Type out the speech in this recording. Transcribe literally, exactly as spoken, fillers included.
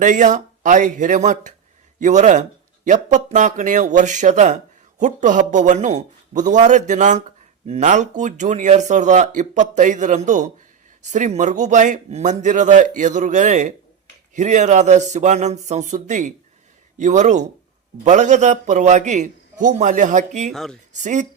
I Hiremath ಇವರ ಎಪ್ಪತ್ನಾಲ್ಕನೆಯ ವರ್ಷದ ಹುಟ್ಟುಹಬ್ಬವನ್ನು ಬುಧವಾರ ದಿನಾಂಕ ನಾಲ್ಕು ಜೂನ್ ಎರಡು ಸಾವಿರದ ಇಪ್ಪತ್ತೈದರಂದು ಶ್ರೀ ಮರುಗುಬಾಯಿ ಮಂದಿರದ ಎದುರುಗಡೆ ಹಿರಿಯರಾದ ಶಿವಾನಂದ್ ಸಂಸುದ್ದಿ ಇವರು ಬಳಗದ ಪರವಾಗಿ ಹೂಮಾಲೆ ಹಾಕಿ ಸಿಹಿ.